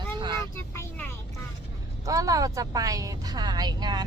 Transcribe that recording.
แล้วเราจะไปไหนกัน ก็เราจะไปถ่ายงาน